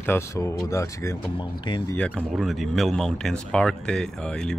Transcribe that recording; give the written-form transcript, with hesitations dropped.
تاسو دا چې کوم mountain دی یا کوم غرونه دي، Mill Mountains Park دی.